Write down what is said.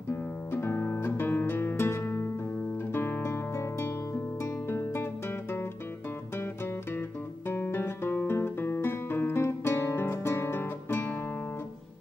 (no speech)